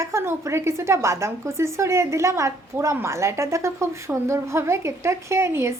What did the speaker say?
এখন উপরে কিছুটা বাদাম কুচি ছড়িয়ে দিলাম, আর পুরো মালাইটা দেখো খুব সুন্দরভাবে কেকটা খেয়ে নিয়েছে।